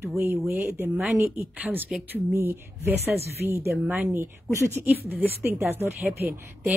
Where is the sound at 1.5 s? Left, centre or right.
Right.